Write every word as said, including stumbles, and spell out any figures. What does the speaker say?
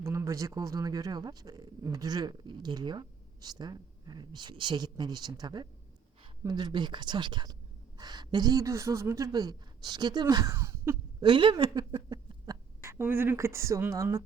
Bunun böcek olduğunu görüyorlar. Müdürü geliyor işte işe gitmediği için tabii. Müdür bey kaçarken. Nereye gidiyorsunuz müdür bey? Şirkete mi? Öyle mi? O müdürün kaçışı onun anlat.